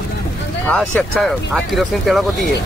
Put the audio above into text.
आज से अच्छा है, आज किरोसिन तेल को दिए।